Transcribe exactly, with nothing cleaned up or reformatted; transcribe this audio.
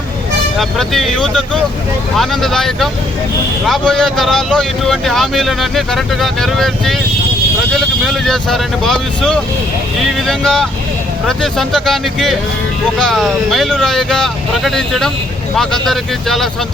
ప్రతి యువతకు ఆనందదాయకం. రాబోయే తరాల్లో ఇటువంటి హామీలనన్నీ కరెక్ట్గా నెరవేర్చి ప్రజలకు మేలు చేస్తారని భావిస్తూ, ఈ విధంగా ప్రతి సంతకానికి ఒక మైలురాయిగా ప్రకటించడం మాకందరికీ చాలా సంతోషం.